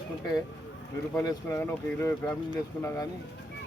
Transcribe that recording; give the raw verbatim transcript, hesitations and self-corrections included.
వేసుకుంటే వెయ్యి రూపాయలు వేసుకున్నా కానీ, ఒక ఇరవై ఫ్యామిలీలు వేసుకున్నా కానీ.